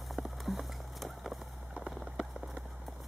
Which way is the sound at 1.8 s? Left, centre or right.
Centre.